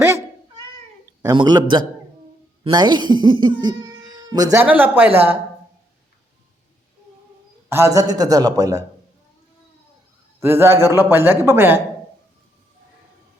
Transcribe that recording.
रे हा, मग लप जा. नाही मग जा ना लपायला. हा, जा तिथं, जा लपायला. तुझ्या जागेवर लपायला जा की बाबा.